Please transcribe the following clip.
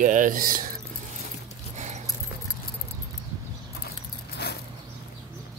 Guys.